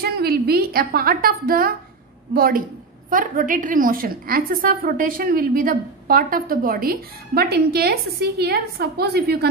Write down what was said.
Will be a part of the body for rotatory motion. Axis of rotation will be the part of the body. But in case, see here, suppose if you